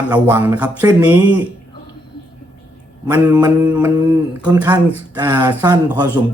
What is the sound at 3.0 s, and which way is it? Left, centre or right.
Speech, centre.